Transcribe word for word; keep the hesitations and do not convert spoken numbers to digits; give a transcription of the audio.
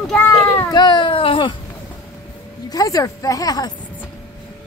Go! Go! You guys are fast.